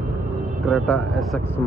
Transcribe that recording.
Creta SX.